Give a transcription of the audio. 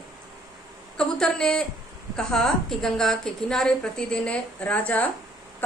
कबूतर ने कहा कि गंगा के किनारे प्रतिदिन राजा।